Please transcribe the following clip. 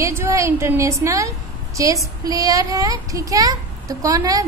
ये जो है international chess player है, ठीक है। तो कौन है?